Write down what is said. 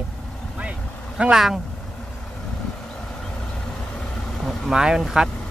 ไม่ ข้างล่าง ไม้มันคัด